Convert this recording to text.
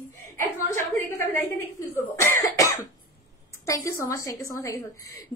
এক মানুষ আমাকে দেখলে আমি নায়িকা নায়িকা ফিল করবো। Thank you so much, thank you so much, thank you.